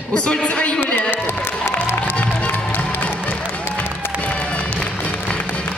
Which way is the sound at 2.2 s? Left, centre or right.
Left.